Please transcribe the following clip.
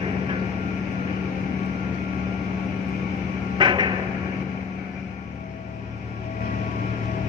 (no speech)